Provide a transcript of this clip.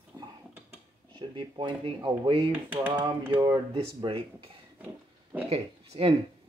Should be pointing away from your disc brake. Okay, it's in.